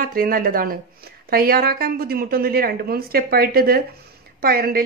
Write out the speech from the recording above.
അത്രയും നല്ലതാണ്. തയ്യാറാക്കാൻ ബുദ്ധിമുട്ടൊന്നുമില്ല. 2-3 സ്റ്റെപ്പായിട്ട് ഇത് പയറിന്റെ.